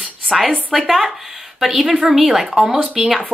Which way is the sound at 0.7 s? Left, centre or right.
Centre.